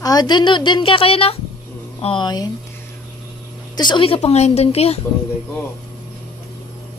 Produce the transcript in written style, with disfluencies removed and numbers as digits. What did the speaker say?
Ah, dun ka kaya na? Oh, yan. Tapos uwi ka pa ngayon dun, kuya. Barangay ko.